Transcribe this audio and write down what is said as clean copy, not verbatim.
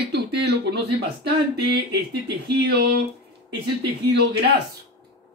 Esto ustedes lo conocen bastante, este tejido es el tejido graso.